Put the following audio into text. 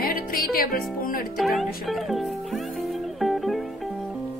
ഒരു 3 table spoon എടുത്തിട്ടുണ്ട് sugar.